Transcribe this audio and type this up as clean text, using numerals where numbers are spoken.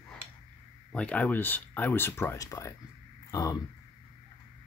Like, I was surprised by it.